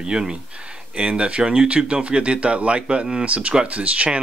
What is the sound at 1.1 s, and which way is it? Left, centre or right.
Speech, right.